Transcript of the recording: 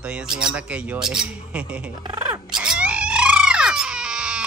Estoy enseñando a que llore.